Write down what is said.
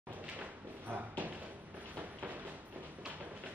Ah.